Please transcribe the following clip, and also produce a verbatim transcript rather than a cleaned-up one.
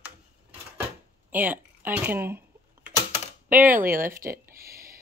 Yeah, I can barely lift it.